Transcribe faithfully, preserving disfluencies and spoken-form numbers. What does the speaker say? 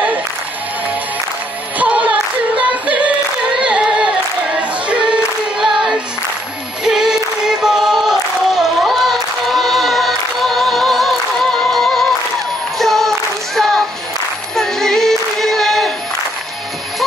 Hold on to that feeling. Street lights, keep on. Don't stop believing.